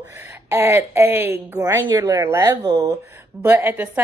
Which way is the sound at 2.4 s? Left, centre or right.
Right.